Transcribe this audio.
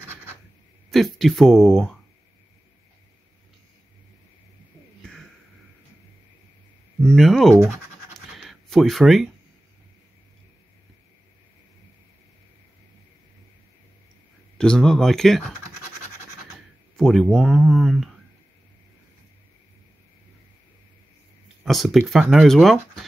54. No. 43. Doesn't look like it. 41. That's a big fat no as well.